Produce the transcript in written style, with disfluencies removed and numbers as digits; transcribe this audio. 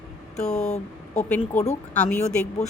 তো ওপেন করুক, আমিও দেখব।